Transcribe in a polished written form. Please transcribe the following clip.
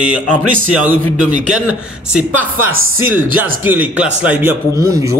Anplis se an Repiblik Dominikèn, se pa fasil djaz ki rele Klass la ebyen pou moun.